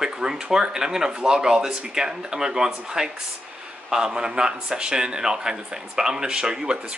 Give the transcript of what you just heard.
Quick room tour, and I'm gonna vlog all this weekend. I'm gonna go on some hikes when I'm not in session and all kinds of things, but I'm gonna show you what this